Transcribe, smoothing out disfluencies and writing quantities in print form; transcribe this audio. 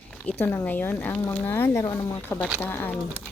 Ito na ngayon ang mga laruan ng mga kabataan.